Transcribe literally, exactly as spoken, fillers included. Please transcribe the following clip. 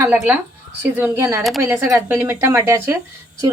पालकला शिजवून घेणार आहे. पहिले सगळ्यात पहिले मी टमाटे असे चिरून.